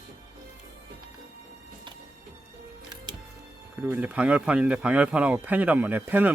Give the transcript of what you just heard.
그리고 이제 방열판인데 방열판하고 팬이란 말이야. 팬을.